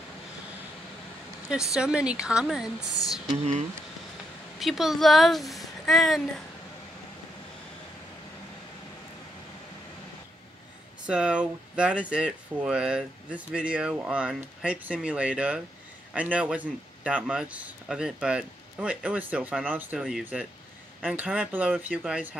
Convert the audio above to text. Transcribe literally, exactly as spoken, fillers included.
There's so many comments. Mm-hmm. People love and So that is it for this video on Hype Simulator. I know it wasn't that much of it, but it was still fun. I'll still use it. And comment below if you guys have.